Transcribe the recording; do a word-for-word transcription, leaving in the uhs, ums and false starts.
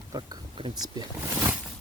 Так, в принципі.